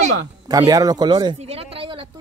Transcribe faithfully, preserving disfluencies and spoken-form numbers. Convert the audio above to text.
Cambiaron los colores. Si hubiera traído la tuya.